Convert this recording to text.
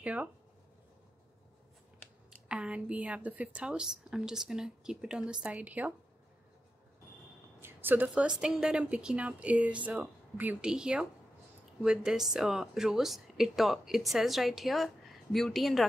Here. And we have the fifth house. I'm just gonna keep it on the side here. So the first thing that I'm picking up is beauty here with this rose. It says right here, beauty and